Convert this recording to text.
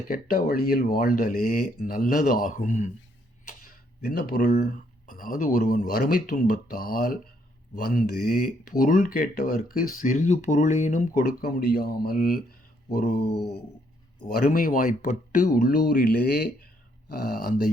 கெட்ட வழியில் வாழ்தலே நல்லதாகும். என்ன பொருள்? அதாவது ஒருவன் வறுமை துன்பத்தால் வந்து பொருள் கேட்டவர்க்கு சிறிது பொருளேனும் கொடுக்க முடியாமல் ஒரு வறுமை வாய்ப்பட்டு உள்ளூரிலே அந்த.